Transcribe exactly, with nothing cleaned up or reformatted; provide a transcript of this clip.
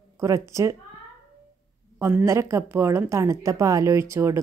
കുറച്ച് ഒന്നര കപ്പോളം തണുത്ത പാലൊഴിച്ച് കൊടുക്കുക.